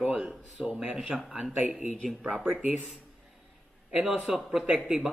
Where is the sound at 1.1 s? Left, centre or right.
Centre.